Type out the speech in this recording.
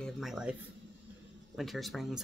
Of my life. Winter, spring,